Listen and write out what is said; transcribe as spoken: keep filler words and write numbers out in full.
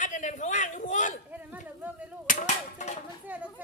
อันนั้นเขาว่างอยู่พุ่น เฮ็ดให้มันเลิกๆเลยลูกเอ้ยซื้อแล้วมันเสียแล้ว